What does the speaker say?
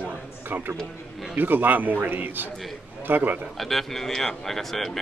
Comfortable. You look a lot more at ease. Yeah. Talk about that. I definitely am. Like I said, man.